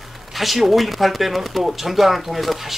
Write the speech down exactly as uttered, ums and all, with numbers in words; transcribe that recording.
다시 오일팔 때는 또 전두환을 통해서 다시.